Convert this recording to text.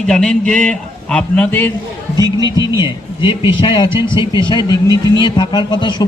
জানেন যে আপনাদের ডিগনিটি নিয়ে, যে পেশায় আছেন সেই পেশায় ডিগনিটি নিয়ে থাকার কথা।